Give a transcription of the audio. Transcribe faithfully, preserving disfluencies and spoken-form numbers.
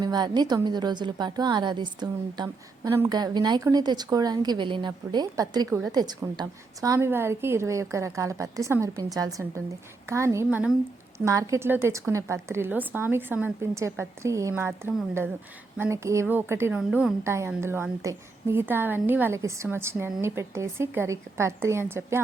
వారిని తొమ్మిది రోజుల పాటు ఆరాధిస్తూ ఉంటాం. మనం గ వినాయకుడిని తెచ్చుకోవడానికి వెళ్ళినప్పుడే పత్రి కూడా తెచ్చుకుంటాం. స్వామివారికి ఇరవై ఒక్క రకాల పత్రి సమర్పించాల్సి ఉంటుంది. కానీ మనం మార్కెట్లో తెచ్చుకునే పత్రిలో స్వామికి సమర్పించే పత్రి ఏమాత్రం ఉండదు. మనకి ఏవో ఒకటి రెండు ఉంటాయి అందులో, అంతే. మిగతావన్నీ వాళ్ళకి ఇష్టం వచ్చినవన్నీ పెట్టేసి గరి పత్రి అని చెప్పి.